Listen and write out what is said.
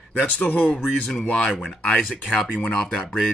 That's the whole reason why when Isaac Kappy went off that bridge,